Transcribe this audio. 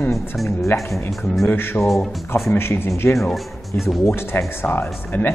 Something lacking in commercial coffee machines in general is a water tank size, and that